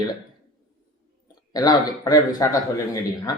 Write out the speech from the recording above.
எல்லாம் ஓகே. படம் எப்படி ஷார்ட்டாக சொல்லிடுன்னு கேட்டிங்கன்னா.